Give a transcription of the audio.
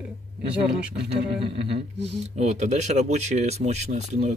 зернышко второе. Вот, а дальше рабочие смоченные слюной.